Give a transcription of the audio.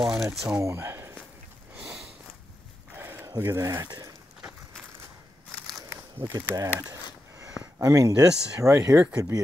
On its own. Look at that. Look at that. I mean, this right here could be